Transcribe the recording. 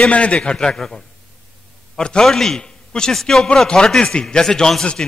ये मैंने देखा ट्रैक रिकॉर्ड। और थर्डली कुछ इसके ऊपर अथॉरिटीज थी, जैसे जॉन स्टीन।